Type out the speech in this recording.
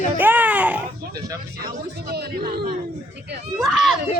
Yeah.